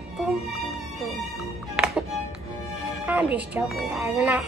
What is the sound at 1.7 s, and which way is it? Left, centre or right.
Music, centre.